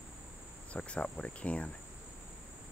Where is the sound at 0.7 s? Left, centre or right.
Centre.